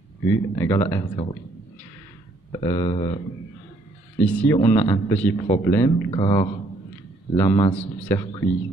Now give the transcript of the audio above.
U égale à R0I. Ici, on a un petit problème car la masse du circuit.